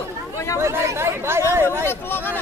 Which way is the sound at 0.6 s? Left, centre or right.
Right.